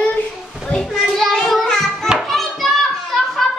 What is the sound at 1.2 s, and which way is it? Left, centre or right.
Child singing, centre.